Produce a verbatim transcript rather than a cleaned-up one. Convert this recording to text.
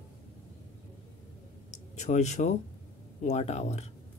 ছয়শো watt hour.